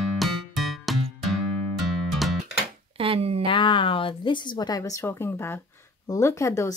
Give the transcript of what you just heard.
And now this is what I was talking about. Look at those.